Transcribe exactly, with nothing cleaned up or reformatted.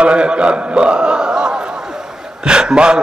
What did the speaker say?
কাঁদবা। মা।